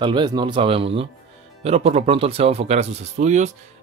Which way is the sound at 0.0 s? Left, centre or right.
Centre.